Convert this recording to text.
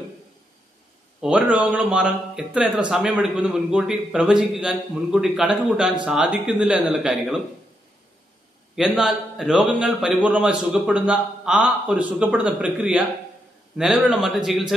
ഓരോ രോഗങ്ങളും മാറാൻ എത്ര എത്ര സമയമെടുക്കുമെന്ന് മുൻകൂട്ടി പ്രവചിക്കാൻ, മുൻകൂട്ടി കണക്ക് കൂട്ടാൻ സാധിക്കുന്നില്ല എന്നുള്ള കാര്യങ്ങളും, എന്നാൽ രോഗങ്ങൾ പരിപൂർണമായി സുഖപ്പെടുന്ന ആ ഒരു സുഖപ്പെടുന്ന പ്രക്രിയ നിലവിലുള്ള മറ്റ് ചികിത്സ.